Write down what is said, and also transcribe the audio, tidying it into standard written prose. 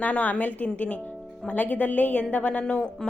ನಾನು ಆಮೇಲೆ ತಿಂತೀನಿ ಮಲಗಿದಲ್ಲೇ ಎಂದವನನ್ನು.